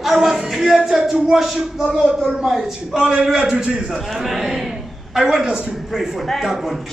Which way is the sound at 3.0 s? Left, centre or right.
Right.